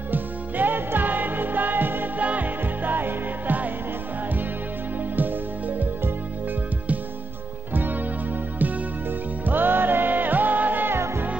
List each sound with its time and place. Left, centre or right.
0.1 s music: right
7.7 s music: right
9.5 s music: right